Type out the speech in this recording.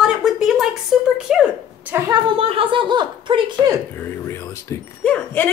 It would be like super cute to have them on. How's that look? Pretty cute. Very realistic. Yeah, and